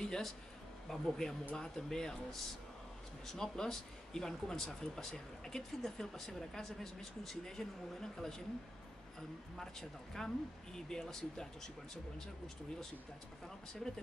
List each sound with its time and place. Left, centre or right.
0.0 s a sound: centre
0.8 s speech: centre
9.6 s speech: centre